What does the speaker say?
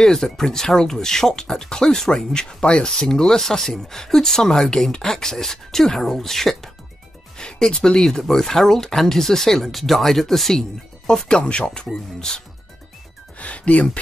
Appears that Prince Harald was shot at close range by a single assassin who'd somehow gained access to Harald's ship. It's believed that both Harald and his assailant died at the scene of gunshot wounds. The